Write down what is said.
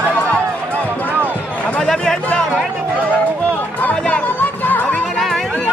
Vamos allá, mi gente, vamos allá. No digo nada, ¿eh?